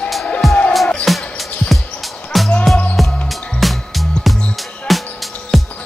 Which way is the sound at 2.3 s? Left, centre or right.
Centre.